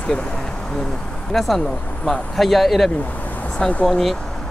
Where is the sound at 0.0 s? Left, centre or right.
Left.